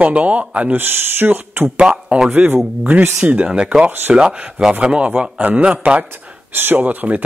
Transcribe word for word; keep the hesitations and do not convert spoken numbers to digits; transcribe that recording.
Cependant, à ne surtout pas enlever vos glucides, hein, d'accord ? Cela va vraiment avoir un impact sur votre métabolisme.